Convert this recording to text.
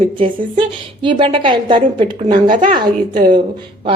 చేసేసి ఈ బెండకాయలు తరిమి పెట్టుకున్నాం కదా,